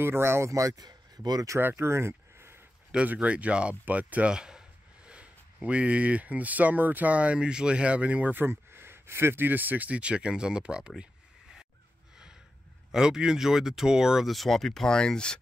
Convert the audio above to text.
Moving around with my Kubota tractor, and it does a great job. But we, in the summertime, usually have anywhere from 50 to 60 chickens on the property. I hope you enjoyed the tour of the Swampy Pines.